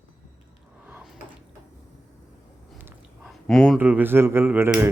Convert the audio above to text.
3 விசில்கள் விட வேண்டும்.